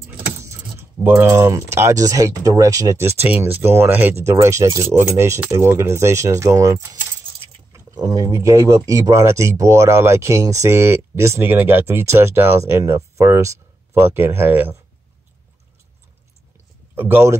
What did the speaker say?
But I just hate the direction that this team is going. I hate the direction that this organization is going. I mean, we gave up Ebron after he balled out like King said. This nigga done got 3 touchdowns in the first fucking half. Golden